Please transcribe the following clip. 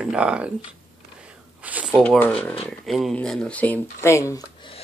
Dogs. 4, and then the same thing.